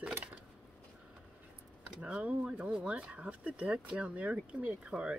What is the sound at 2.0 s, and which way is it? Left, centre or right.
Speech, centre.